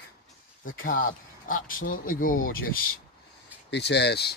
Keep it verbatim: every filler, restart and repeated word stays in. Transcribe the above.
The cab, absolutely gorgeous. It is.